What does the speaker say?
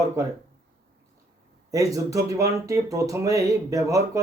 করে। এই যুদ্ধ বিমানটি প্রথমেই ব্যবহার করে।